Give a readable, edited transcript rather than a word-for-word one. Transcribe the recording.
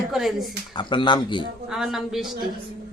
করে দিছি। আপনার নাম কি? আমার নাম বৃষ্টি।